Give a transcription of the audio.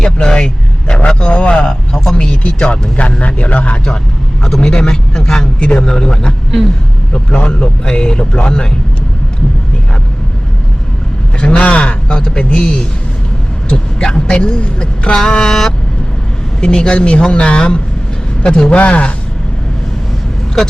ยบเลย แต่ว่าก็ว่าเขาก็มีที่จอดเหมือนกันนะ เดี๋ยวเราหาจอดเอาตรงนี้ได้ไหมข้างๆที่เดิมเราดีกว่านะ อืม หลบร้อนหลบไอหลบร้อนหน่อย นี่ครับ แต่ข้างหน้าก็จะเป็นที่จุดกางเต็นท์นะครับ ที่นี่ก็จะมีห้องน้ำก็ถือว่า ก็